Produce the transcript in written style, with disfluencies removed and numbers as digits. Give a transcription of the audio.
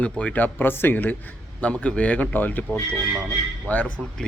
പോയിട്ട് ആ പ്രസ്സിങ്ങിൽ നമുക്ക് വേഗം ടോയ്ലറ്റ് പോകാൻ തോന്നുന്നതാണ്. Wire full clean.